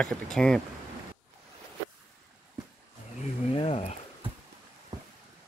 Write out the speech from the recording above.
Back at the camp. Here we are.